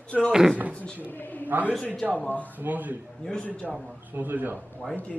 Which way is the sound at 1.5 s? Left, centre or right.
Right.